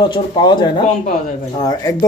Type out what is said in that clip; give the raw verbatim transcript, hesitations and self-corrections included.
সচরাচর পাওয়া যায় না, কম পাওয়া যায় ভাই। আর একদম।